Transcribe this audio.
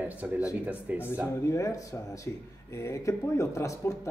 Della vita stessa. Una visione diversa, sì, che poi ho trasportato.